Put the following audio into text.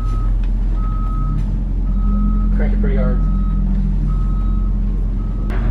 Crank it pretty hard.